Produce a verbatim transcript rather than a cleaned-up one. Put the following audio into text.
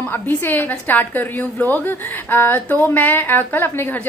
अभी से स्टार्ट कर रही हूँ व्लॉग। तो मैं कल अपने घर।